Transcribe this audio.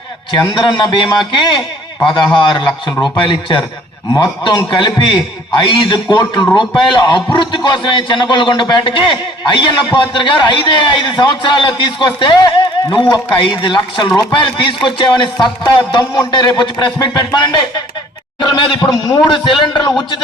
చంద్రన్న బీమాకి 16 లక్షల రూపాయలు ఇచ్చారు. మొత్తం కలిపి 5 కోట్ల రూపాయల అభివృద్ధి కోసమే చిన్నగొలుగొండపేటకి అయ్యన్న పాత్రుడు గారు 5 సంవత్సరాల్లో తీసుకొస్తే నువ్వు ఒక 5 లక్షల రూపాయలు తీసుకొచ్చావని సత్తా దమ్ము ఉంటే రేపు వచ్చి ప్రెస్ మీట్ పెట్టమనండి. మీద ఇప్పుడు 3 సిలిండర్లు ఉచిత.